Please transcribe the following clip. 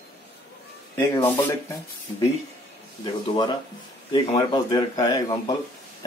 एक एग्जांपल देखते हैं बी। देखो दोबारा एक हमारे पास दे रखा है एग्जांपल।